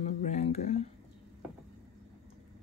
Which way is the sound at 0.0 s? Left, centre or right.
Left.